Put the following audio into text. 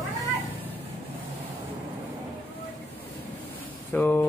So,